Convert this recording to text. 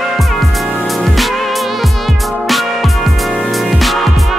(no speech)